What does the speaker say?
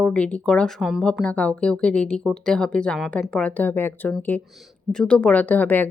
Ready করা সম্ভব না, কাউকে ওকে রেডি করতে হবে, জামা প্যান্ট পরাতে হবে একজনকে, জুতো পরাতে হবে।